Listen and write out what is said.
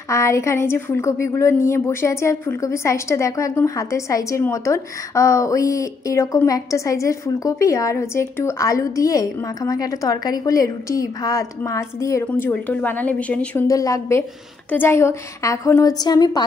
আর এখানে যে ফুলকপিগুলো নিয়ে বসে আছি, আর ফুলকপির সাইজটা দেখো একদম হাতের সাইজের মতন, ওই এরকম একটা সাইজের ফুলকপি। আর হচ্ছে একটু আলু দিয়ে মাখা মাখা একটা তরকারি করলে রুটি ভাত মাছ দিয়ে এরকম ঝোল টোল বানালে ভীষণই সুন্দর লাগবে। তো যাই হোক, এখন হচ্ছে আমি